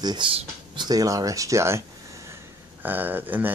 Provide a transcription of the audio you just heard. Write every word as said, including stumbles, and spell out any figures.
This steel R S J, uh, and then.